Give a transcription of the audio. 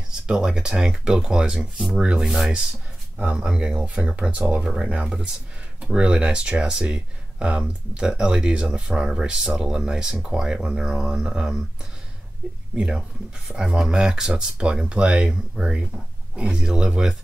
It's built like a tank. Build quality is really nice. I'm getting little fingerprints all over it right now, but it's really nice chassis. The LEDs on the front are very subtle and nice and quiet when they're on. You know, I'm on Mac, so it's plug and play, very easy to live with.